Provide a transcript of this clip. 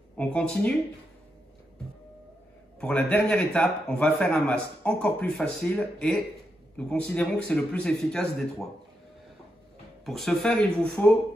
On continue? Pour la dernière étape, on va faire un masque encore plus facile et nous considérons que c'est le plus efficace des trois. Pour ce faire, il vous faut